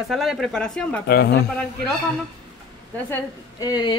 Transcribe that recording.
Sala de preparación, va, para entrar para el quirófano. Entonces,